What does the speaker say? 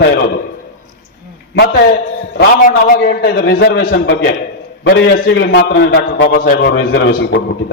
ಇರೋದು. ಮತ್ತೆ ರಾಮಣ್ಣ ಅವಾಗ ಹೇಳ್ತಾ ಇದ್ರು ರಿಸರ್ವೇಶನ್ ಬಗ್ಗೆ, ಬರೀ ಎಸ್ಸಿಗಳಿಗೆ ಮಾತ್ರ ಡಾಕ್ಟರ್ ಬಾಬಾ ಸಾಹೇಬ್ ಅವರು ರಿಸರ್ವೇಶನ್ ಕೊಟ್ಬಿಟ್ಟಿದ್ದಾರೆ.